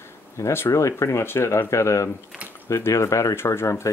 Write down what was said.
And that's really pretty much it. I've got the other battery charger I'm taking.